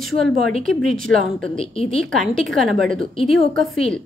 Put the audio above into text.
Spiritual బాడీకి బ్రిడ్జ్లా ఉంటుంది. ఇది కంటికి కనబడదు, ఇది ఒక ఫీల్.